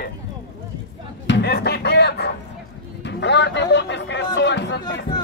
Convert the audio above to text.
Deschideți! Foarte multe scrisori sunt.